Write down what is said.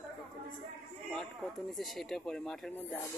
মাঠ কত নিচে সেটা পরে, মাঠের মধ্যে আগুন।